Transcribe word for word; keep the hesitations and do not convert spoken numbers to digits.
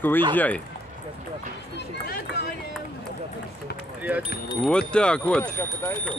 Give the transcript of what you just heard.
Выезжай. Вот так вот.